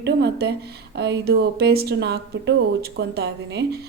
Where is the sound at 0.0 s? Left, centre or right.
Right.